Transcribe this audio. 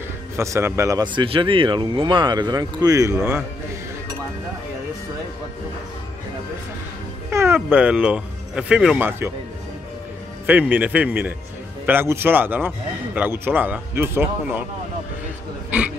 Farsi una bella passeggiatina lungomare, tranquillo, eh. Comanda e adesso è 4 mesi, appena presa. Ah, bello. È femmina o maschio? Femmine, femmine. Per la cucciolata, no? Per la cucciolata, giusto? No, o no? No, preferisco le femmine.